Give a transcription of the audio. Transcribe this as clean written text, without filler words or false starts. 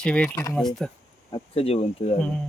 भेटली मस्त. अख्खं जिवंत झालं.